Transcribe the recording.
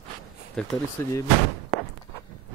Tak tady sedím.